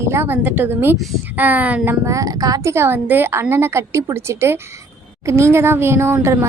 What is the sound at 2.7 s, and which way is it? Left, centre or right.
A woman's voice, right.